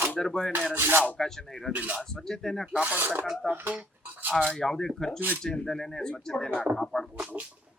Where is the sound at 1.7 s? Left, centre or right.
Right.